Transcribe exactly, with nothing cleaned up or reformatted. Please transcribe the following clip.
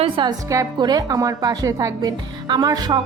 Subscribe করে আমার পাশে থাকবেন। আমার।